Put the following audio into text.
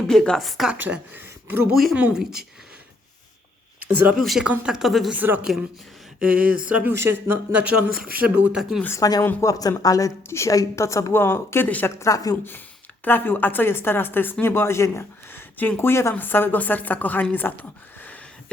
Biega, skacze, próbuje mówić. Zrobił się kontaktowy wzrokiem. Zrobił się, no, znaczy on zawsze był takim wspaniałym chłopcem, ale dzisiaj to, co było kiedyś, jak trafił, a co jest teraz, to jest niebo a ziemia. Dziękuję Wam z całego serca, kochani, za to.